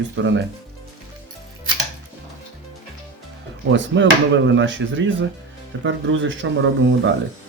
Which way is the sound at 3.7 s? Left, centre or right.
Right.